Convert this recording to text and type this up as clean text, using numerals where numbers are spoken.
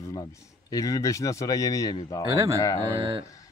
Buna biz. Eylül'ün 5'inden sonra yeni yeni daha. Öyle mi? He, aynen.